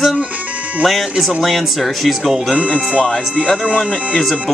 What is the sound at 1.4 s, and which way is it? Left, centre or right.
Speech, centre.